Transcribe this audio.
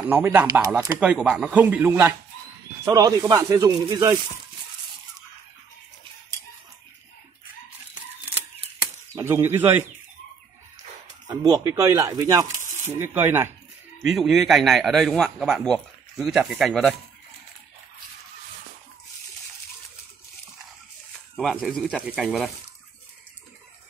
Nó mới đảm bảo là cái cây của bạn nó không bị lung lay. Sau đó thì các bạn sẽ dùng những cái dây. Bạn dùng những cái dây, bạn buộc cái cây lại với nhau. Những cái cây này, ví dụ như cái cành này ở đây đúng không ạ? Các bạn buộc giữ chặt cái cành vào đây. Các bạn sẽ giữ chặt cái cành vào đây.